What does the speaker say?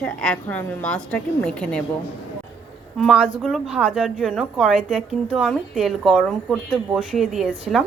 এখন আমি মাছটাকে মেখে নেব। মাছগুলো ভাজার জন্য কড়াইতে কিন্তু আমি তেল গরম করতে বসিয়ে দিয়েছিলাম।